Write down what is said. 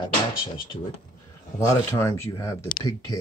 Have access to it. A lot of times you have the pigtail.